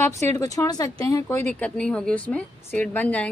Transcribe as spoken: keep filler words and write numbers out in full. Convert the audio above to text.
आप सीड को छोड़ सकते हैं, कोई दिक्कत नहीं होगी उसमें, सीड बन जाएंगे।